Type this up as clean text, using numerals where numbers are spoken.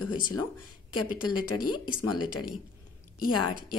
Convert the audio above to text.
হয়েছিল, capital letter E, small letter E. Year.